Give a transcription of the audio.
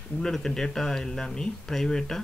உள்ளே இருக்க டேட்டா எல்லாமே ப்ரைவேட்டாக.